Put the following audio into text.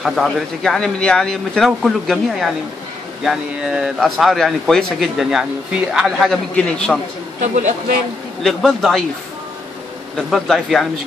حضرتك يعني من يعني متناول كله الجميع، يعني الأسعار يعني كويسة جدا، يعني في أعلى حاجة 100 جنيه الشنطة. طب والإقبال؟ الإقبال ضعيف، الإقبال ضعيف يعني مش.